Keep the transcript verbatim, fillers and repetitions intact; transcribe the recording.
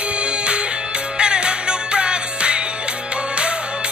And I have no privacy.